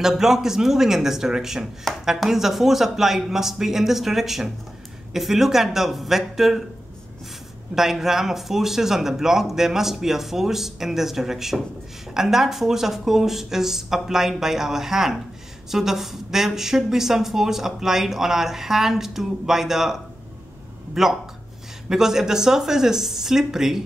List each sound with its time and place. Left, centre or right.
0.0 s speech: centre
7.7 s speech: centre